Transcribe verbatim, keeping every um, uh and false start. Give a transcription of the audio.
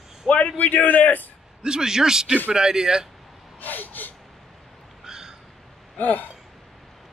Why did we do this? This was your stupid idea. Oh.